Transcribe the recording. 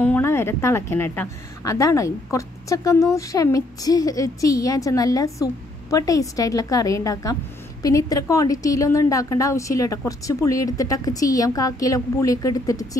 ഓണ വരെ തിളയ്ക്കണം കേട്ടോ. അതാണ് കുറച്ചൊക്കെ ഒന്ന് ക്ഷമിച്ച് ചെയ്യാൻ വെച്ചാൽ നല്ല സൂപ്പർ ടേസ്റ്റായിട്ടുള്ള കറി ഉണ്ടാക്കാം. പിന്നെ ഇത്ര ക്വാണ്ടിറ്റിയിലൊന്നും ഉണ്ടാക്കേണ്ട ആവശ്യമില്ല കേട്ടോ. കുറച്ച് പുളി എടുത്തിട്ടൊക്കെ ചെയ്യാം. കാക്കിയിലൊക്കെ പുളിയൊക്കെ എടുത്തിട്ട്.